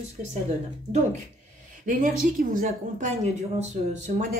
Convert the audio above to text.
Ce que ça donne. Donc, l'énergie qui vous accompagne durant ce mois.